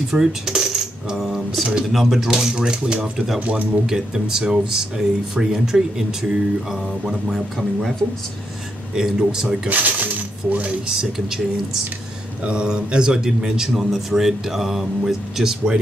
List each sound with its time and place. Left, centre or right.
0.1 s coin: centre
1.2 s speech: centre
3.3 s speech: right
3.8 s speech: centre
8.9 s speech: centre
9.7 s a sound: right
10.9 s speech: centre
12.4 s speech: centre